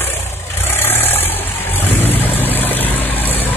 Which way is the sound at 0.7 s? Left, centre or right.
Left.